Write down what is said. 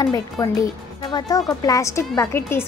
పెట్టుకోండి. తర్వాత ఒక ప్లాస్టిక్ బకెట్.